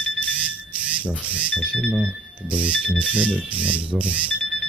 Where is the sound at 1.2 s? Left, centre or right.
Right.